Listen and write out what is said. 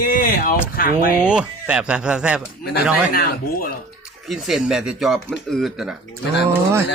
เอาข้างไว้ โอ้แซ่บแซ่บแซ่บแซ่บพี่น้องเอ้ย น้ำบูเหรอ กินเส้นแม่จะจอบมันอืดน่ะ โอ้ย